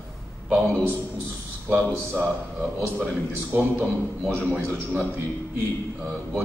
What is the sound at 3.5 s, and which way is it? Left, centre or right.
A man's voice, right.